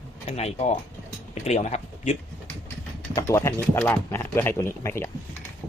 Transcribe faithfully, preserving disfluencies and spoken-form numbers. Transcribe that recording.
ข้างในก็เป็นเกลียวนะครับ ยึด กับตัวแท่นนี้ด้านล่างนะฮะเพื่อให้ตัวนี้ไม่ขยับ